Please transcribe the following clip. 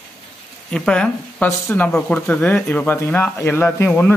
இப்போ ஃபஸ்ட்டு நம்ம கொடுத்தது இப்போ பார்த்தீங்கன்னா எல்லாத்தையும் ஒன்று.